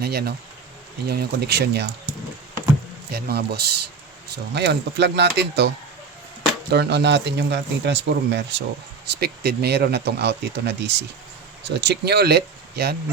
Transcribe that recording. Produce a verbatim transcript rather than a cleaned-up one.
Yan, no? Yan yung, yung connection niya. Yan mga boss. So ngayon, pa-plug natin to. Turn on natin yung ating transformer. So expected mayroon na tong out dito na D C. So check nyo ulit. Yan.